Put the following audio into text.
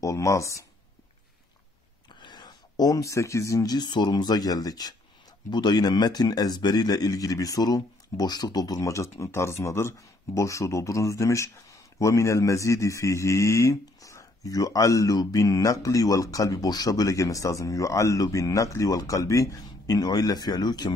Olmaz. 18. sorumuza geldik. Bu da yine metin ezberiyle ilgili bir soru. Boşluk doldurmaca tarzındadır. Boşluğu doldurunuz demiş. Ve minel mezidi fihi yu'allu bin nakli vel kalbi. Boşluğa böyle gelmesi lazım. Yu'allu bin nakli vel kalbi in uille fi'lu.